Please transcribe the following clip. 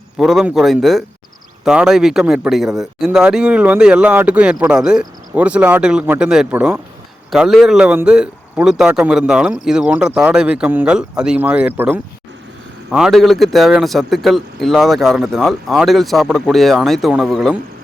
புரதம் குறைந்து தாடை வீக்கம் ஏற்படுகிறது. இந்த அறிகுறிகள் எல்லா ஆட்டுக்கும் ஏற்படாது, ஒரு சில ஆட்டுகளுக்கு மட்டும்தான் ஏற்படும். கல்லீரலில் புழு தாக்கம் இருந்தாலும் இது போன்ற தாடை வீக்கங்கள் அதிகமாக ஏற்படும். ஆடுகளுக்கு தேவையான சத்துக்கள் இல்லாத காரணத்தினால் ஆடுகள் சாப்பிடக்கூடிய அனைத்து உணவுகளும்